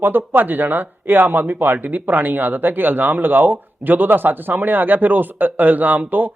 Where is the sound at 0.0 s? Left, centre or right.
Right.